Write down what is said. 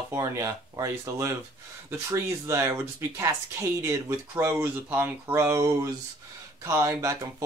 California, where I used to live. The trees there would just be cascaded with crows upon crows, cawing back and